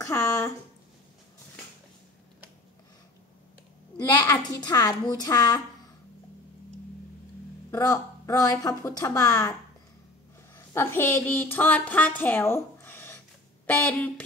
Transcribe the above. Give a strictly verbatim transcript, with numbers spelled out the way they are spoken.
คา และอธิษฐานบูชา รอยพระพุทธบาท ประเพณีทอดผ้าแถว เป็น